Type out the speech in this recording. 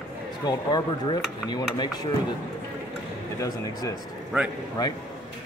It's called arbor drift, and you want to make sure that it doesn't exist. Right. Right?